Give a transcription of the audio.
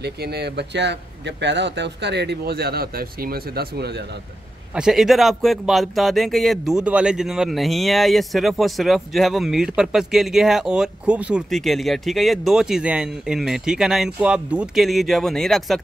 लेकिन बच्चा जब पैदा होता है उसका रेट ही बहुत ज़्यादा होता है, सीमन से 10 गुना ज़्यादा होता है। अच्छा, इधर आपको एक बात बता दें कि ये दूध वाले जानवर नहीं है, ये सिर्फ और सिर्फ जो है वो मीट पर्पज़ के लिए है और खूबसूरती के लिए, ठीक है। ये दो चीज़ें हैं इनमें, ठीक है ना। इनको आप दूध के लिए जो है वो नहीं रख सकते।